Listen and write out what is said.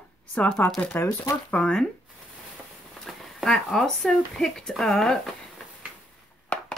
So I thought that those were fun. I also picked up